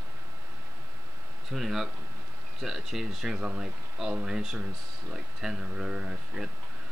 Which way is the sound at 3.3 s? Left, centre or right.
Centre.